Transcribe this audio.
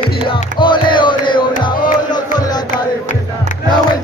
Ole, ole, hola, ole, son la tarde. La vuelta.